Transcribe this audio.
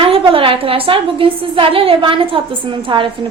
Merhabalar arkadaşlar. Bugün sizlerle revani tatlısının tarifini